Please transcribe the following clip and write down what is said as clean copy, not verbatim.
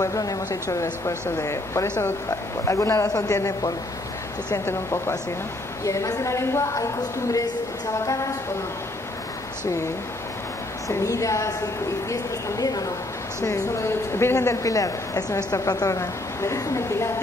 Pueblo no hemos hecho el esfuerzo de... Por eso, alguna razón tiene, se sienten un poco así, ¿no? Y además de la lengua, ¿hay costumbres chabacanas o no? Sí. Sí. ¿Comidas y fiestas también o no? Sí. Virgen del Pilar es nuestra patrona. La Virgen del Pilar.